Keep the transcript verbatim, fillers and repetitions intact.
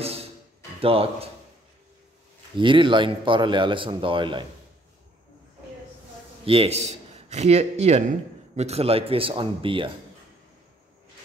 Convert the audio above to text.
Dat hierdie lyn parallel is aan daai lyn. Yes. G een moet gelyk wees aan B.